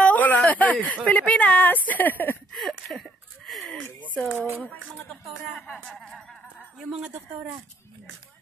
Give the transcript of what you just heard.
Hola. Pilipinas! So, Mga doktora. Yung mga doktora.